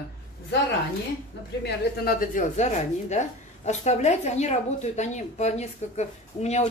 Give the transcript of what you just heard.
Заранее, например, это надо делать заранее, да, оставлять, они работают, они по несколько, у меня.